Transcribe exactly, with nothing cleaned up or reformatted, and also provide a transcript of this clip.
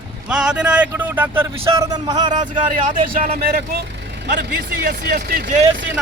మా అధినాయకుడు డాక్టర్ విశారదన్ మహారాజ్ గారి ఆదేశాల మేరకు మరి BC, SC, ST JAC.